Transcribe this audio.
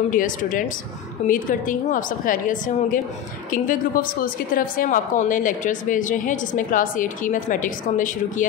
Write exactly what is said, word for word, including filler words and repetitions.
Dear students, उम्मीद करती हूँ आप सब खैरियत से होंगे। Kingway group of schools की तरफ से हम आपको ऑनलाइन लेक्चर्स भेज रहे हैं, जिसमें क्लास एट की मैथमेटिक्स को हमने शुरू किया।